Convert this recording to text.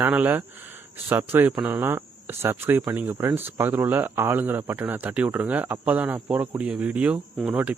சேனலை சப்ஸ்கிரைப் பண்ணலைன்னா சப்ஸ்கிரைப் பண்ணிங்க ஃப்ரெண்ட்ஸ். பக்கத்தில் உள்ள ஆளுங்கிற பட்டனை தட்டி விட்ருங்க. அப்போ தான் நான் போடக்கூடிய வீடியோ உங்கள்.